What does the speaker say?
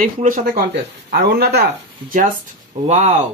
এই ফুলের সাথে কন্ট্রাস্ট। আর ওড়নাটা জাস্ট ওয়াও।